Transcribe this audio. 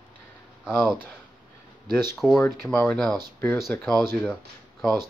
Out. Discord, come out right now. Spirits that cause you to cause